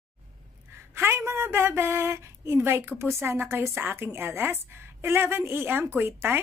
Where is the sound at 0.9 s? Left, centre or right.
Right.